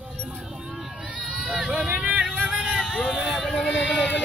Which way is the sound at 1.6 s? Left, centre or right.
Centre.